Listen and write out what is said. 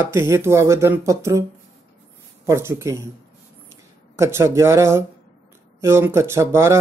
हेतु आवेदन पत्र पढ़ चुके हैं। कक्षा 11 एवं कक्षा 12।